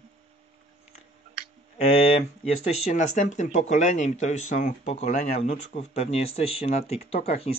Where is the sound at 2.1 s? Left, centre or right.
Left.